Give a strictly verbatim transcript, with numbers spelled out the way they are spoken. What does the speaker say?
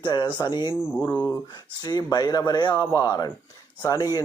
சனியின் குரு ஸ்ரீ பைரவரே ஆவார். சனியின்.